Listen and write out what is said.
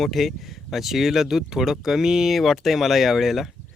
मोठे आणि शेळीला दूध थोडं कमी वाटतंय मला यावेळेला.